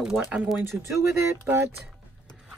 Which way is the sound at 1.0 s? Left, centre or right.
Right.